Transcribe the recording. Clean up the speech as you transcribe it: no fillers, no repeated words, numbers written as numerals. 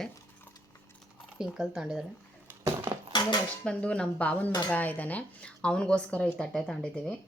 ಪಿಂಕಲ್ಲಿ ತಗೊಂಡಿದ್ದಾರೆ. ಹಾಗೆ ನೆಕ್ಸ್ಟ್ ಬಂದು ನಮ್ಮ ಭಾವನ ಮಗ ಇದ್ದಾನೆ, ಅವನಿಗೋಸ್ಕರ ಈ ತಟ್ಟೆ ತಗೊಂಡಿದ್ದೀವಿ.